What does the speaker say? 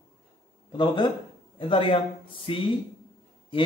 അപ്പൊ നമുക്ക് എന്തറിയാം? സി.